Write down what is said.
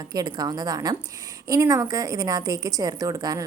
എടുക്കാവുന്നതാണ്. ഇനി നമുക്ക് ഇതിനകത്തേക്ക് ചേർത്ത് കൊടുക്കാനുള്ള